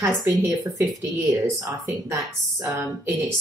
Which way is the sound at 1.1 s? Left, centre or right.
Right.